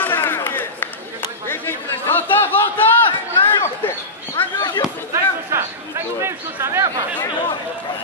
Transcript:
Volta, volta! Sai, Xuxa! Sai do meio, Xuxa, leva!